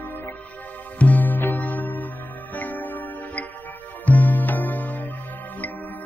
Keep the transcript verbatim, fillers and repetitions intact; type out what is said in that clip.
(no speech)